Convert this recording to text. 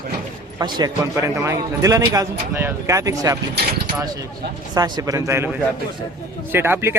551 पर्यंत मागितलं. दिला नाही का अजून? काय अपेक्षा आहे आपली? 600 पर्यंत जायला पाहिजे. शेट, आपली काय?